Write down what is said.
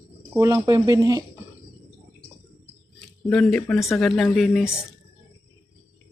Kulang pa yung binhi. Doon di pa nasagad ng linis.